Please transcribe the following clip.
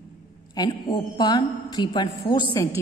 and open 3.4 cm.